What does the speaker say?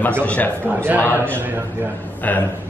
MasterChef goes large.